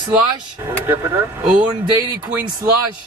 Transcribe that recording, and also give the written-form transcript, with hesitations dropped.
Slush. ¿Un qué, perdón? Un Dairy Queen Slush.